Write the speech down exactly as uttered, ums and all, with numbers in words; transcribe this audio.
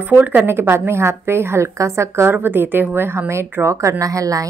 Fold करने के बाद में यहाँ पे हल्का सा कर्व देते हुए हमें ड्रॉ करना है लाइन।